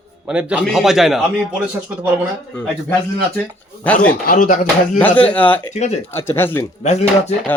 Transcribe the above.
মানে just ভাবা যায় না। আমি বলে শেষ করতে পারবো না। এই যে ভ্যাসলিন আছে, ভ্যাসলিন। আরো দেখা যাচ্ছে ভ্যাসলিন আছে, ঠিক আছে। আচ্ছা, ভ্যাসলিন। ভ্যাসলিন আছে। হ্যাঁ।